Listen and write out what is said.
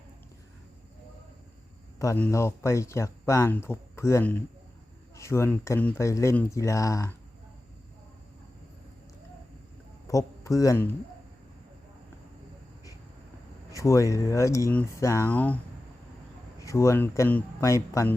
ปั่นออกไปจากบ้านพบเพื่อน ชวนกันไปเล่นกีฬา พบเพื่อน ช่วยเหลือหญิงสาว ชวนกันไปปั่น